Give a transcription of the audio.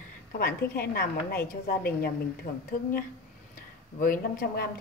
Các bạn thích hãy làm món này cho gia đình nhà mình thưởng thức nhé. Với 500 g.